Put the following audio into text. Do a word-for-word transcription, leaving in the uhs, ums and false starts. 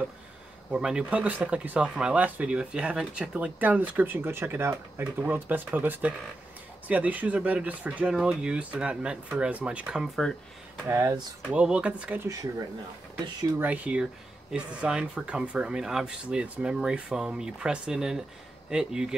Or my new pogo stick like you saw from my last video. If you haven't, check the link down in the description. Go check it out. I get the world's best pogo stick. So yeah, these shoes are better just for general use. They're not meant for as much comfort as, well, we'll look at the Skechers shoe right now. This shoe right here is designed for comfort. I mean, obviously it's memory foam. You press it in it, you get